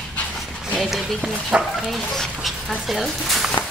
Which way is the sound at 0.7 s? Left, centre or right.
Centre.